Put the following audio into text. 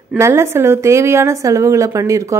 நல்ல செலவு, தேவையான செலவுகளை பண்ணியிருக்கோம்.